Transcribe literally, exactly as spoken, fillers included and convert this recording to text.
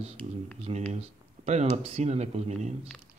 Os, os meninos. Na praia não, na piscina, né? Com os meninos.